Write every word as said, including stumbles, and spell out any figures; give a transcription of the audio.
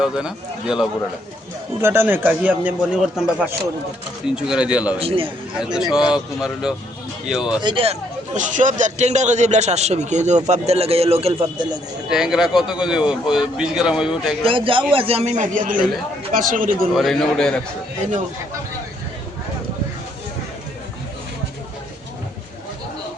দেওয়া যায় না, দিয়ে লাও পুরোটা। পুরাটা নে কাকি, আপনি বনি করতাম বা পাঁচশো করে দিতাম। তিনশো করে দিয়ে লাও। জি না। এত সব তোমার হলো ইয়েও আছে। এইটা সব যা ট্যাংরা কেজি এগুলা সাতশো বিকে, এই যে পাবদা লাগাই, লোকাল পাবদা লাগাই। ট্যাংরা কত করে? বিশ গ্রাম হইব ট্যাংরা। তা যাও আছে, আমি মাফিয়া দিলাম পাঁচশো করে দিলাম। আর এনে উঠে রাখছে। এই নাও।